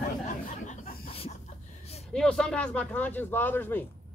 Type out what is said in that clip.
You know, sometimes my conscience bothers me.